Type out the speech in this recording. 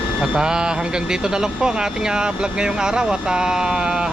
At hanggang dito na lang po ang ating vlog ngayong araw at